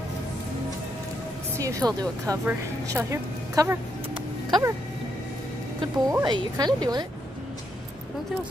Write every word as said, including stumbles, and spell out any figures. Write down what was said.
See if he'll do a cover. Shell, here. Cover. Cover. Good boy. You're kind of doing it. I don't think.